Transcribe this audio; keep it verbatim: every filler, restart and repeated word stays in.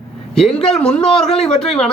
எங்கள் முன்னோர்கள் இவற்றை வண